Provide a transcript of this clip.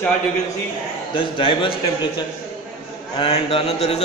Chart you can see the driver's temperature and another is.